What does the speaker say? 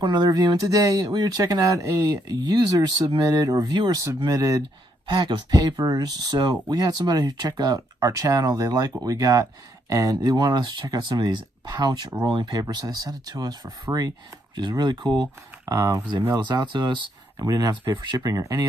Another review, and today we are checking out a user submitted or viewer submitted pack of papers. So we had somebody who checked out our channel. They like what we got, and they want us to check out some of these pouch rolling papers. So they sent it to us for free, which is really cool because they mailed us out to us, and we didn't have to pay for shipping or any.